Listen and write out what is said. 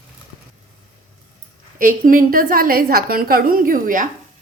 1 मिनटं झालंय, झाकण काढून घेऊया.